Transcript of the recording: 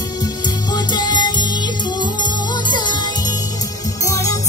不得已，不得已，我俩。